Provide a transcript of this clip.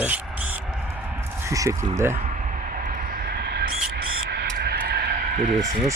Şu şekilde görüyorsunuz.